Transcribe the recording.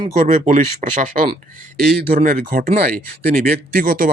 করবে পুলিশ প্রশাসন। এই ধরনের ঘটনায় তিনি ব্যক্তিগত।